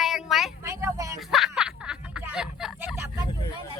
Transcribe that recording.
งไหม ไม่ระแวงค่ะจะจับกันอยู่ใน